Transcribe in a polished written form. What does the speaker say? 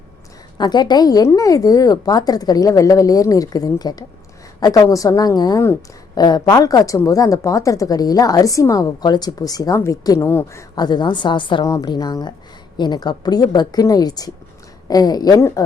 நான் கேட்டேன், என்ன இது பாத்திரத்துக்கு அடியில் வெள்ளை வெள்ளையர்னு இருக்குதுன்னு கேட்டேன். அதுக்கு அவங்க சொன்னாங்க, பால் காய்ச்சும் போது அந்த பாத்திரத்துக்கு அடியில் அரிசி மாவு குழச்சி பூசி தான் வைக்கணும், அதுதான் சாஸ்திரம் அப்படின்னாங்க. எனக்கு அப்படியே பக்குன்னு ஆயிடுச்சு.